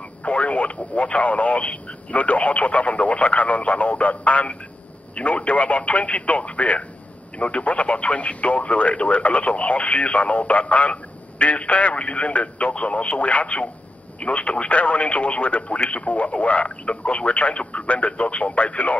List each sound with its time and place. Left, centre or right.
0.2 s speech: left